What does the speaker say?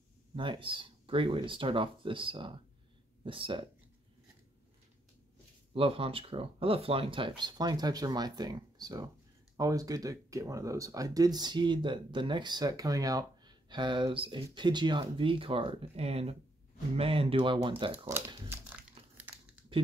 Nice. Great way to start off this, this set. Love Honchkrow. I love flying types. Flying types are my thing, so always good to get one of those. I did see that the next set coming out has a Pidgeot V card, and man, do I want that card.